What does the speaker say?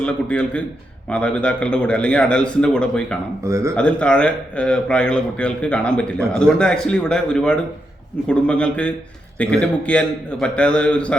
കുട്ടികൾക്ക് മാതാപിതാക്കളുടെ കൂടെ അല്ലെങ്കിൽ അഡൽട്സിന്റെ കൂടെ പോയി കാണാം. അതായത് അതിൽ താഴെ പ്രായമുള്ള കുട്ടികൾക്ക് കാണാൻ പറ്റില്ല. അതുകൊണ്ട് ആക്ച്വലി ഇവിടെ ഒരുപാട് കുടുംബങ്ങൾക്ക് ടിക്കറ്റ് ബുക്ക് ചെയ്യാൻ പറ്റാതെ ഒരു.